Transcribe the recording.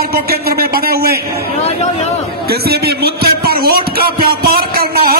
को केंद्र में बने हुए किसी भी मुद्दे पर वोट का व्यापार करना है।